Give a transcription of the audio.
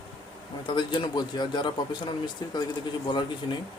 আমি তাদের জন্য বলছি। আর যারা প্রফেশনাল মিস্ত্রি তাদেরকে তো কিছু বলার কিছু নেই।